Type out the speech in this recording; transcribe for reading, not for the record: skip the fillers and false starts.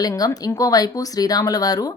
లింగం, ఇంకోవైపు శ్రీరాముల వారు.